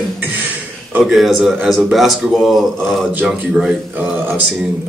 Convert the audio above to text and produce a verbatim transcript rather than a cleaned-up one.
Okay, as a as a basketball uh, junkie, right? Uh, I've seen.